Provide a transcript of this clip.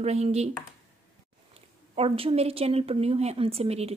रहेंगी। और जो मेरे चैनल पर न्यू हैं उनसे मेरी।